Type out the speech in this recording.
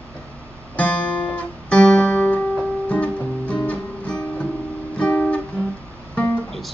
It's